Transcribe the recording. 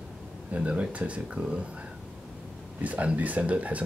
And the right testicle is undescended, hasn't